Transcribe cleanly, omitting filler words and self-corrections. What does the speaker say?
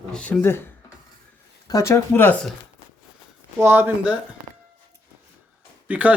Şimdi kaçak burası. Bu abim de birkaç